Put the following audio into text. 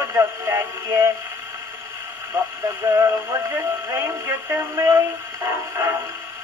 Have said yes, but the girl was a stranger to me.